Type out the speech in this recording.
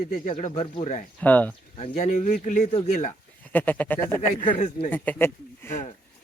त्याच्याकडे भरपूर आहे. आणि ज्याने विकली तो गेला, त्याचं काही खरंच नाही. हा.